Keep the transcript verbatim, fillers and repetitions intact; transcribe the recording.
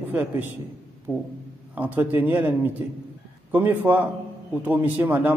Pour faire péché, pour entretenir l'ennemi. Combien de fois, ou trop monsieur, madame,